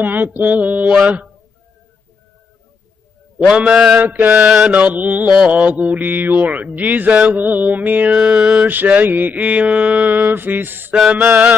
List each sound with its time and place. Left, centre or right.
0.0 s mantra: right
0.9 s a man's voice: centre
3.3 s a man's voice: centre
4.0 s mantra: right
8.2 s a man's voice: centre
8.6 s mantra: right
11.1 s a man's voice: centre